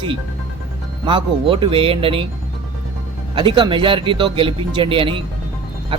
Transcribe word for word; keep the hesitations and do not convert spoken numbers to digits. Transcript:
మాకు ఓటు వేయండని, అధిక మెజారిటీతో గెలిపించండి అని.